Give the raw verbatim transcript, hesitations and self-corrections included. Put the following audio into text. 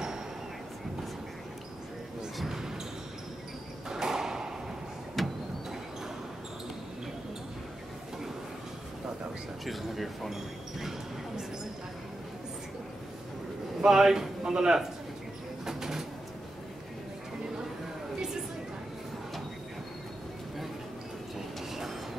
Thought that was seven. She doesn't have your phone number. Five on the left. He's just like.